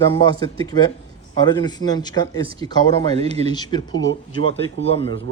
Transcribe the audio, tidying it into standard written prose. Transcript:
Bahsettik ve aracın üstünden çıkan eski kavrama ile ilgili hiçbir pulu, civatayı kullanmıyoruz.